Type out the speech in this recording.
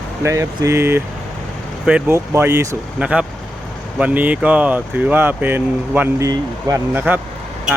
และ FC Facebook บอยอีสุนะครับ วันนี้ก็ถือว่าเป็นวันดีอีกวันนะครับ